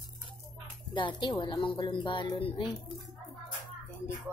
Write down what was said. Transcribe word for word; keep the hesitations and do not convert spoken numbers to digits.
Dati, wala mang balon-balon eh. Kaya hindi ko